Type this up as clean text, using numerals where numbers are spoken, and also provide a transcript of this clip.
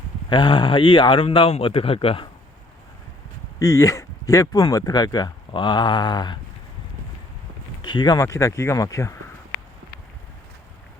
야, 이 아름다움 어떡할 거야? 이 예쁨 어떡할 거야? 와, 기가 막히다, 기가 막혀.